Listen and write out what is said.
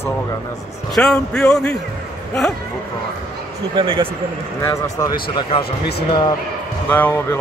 Ovoga, ne znam šta. Šampioni! Bukvalno. Superliga, Superliga. Ne znam šta više da kažem. Mislim da je ovo bilo.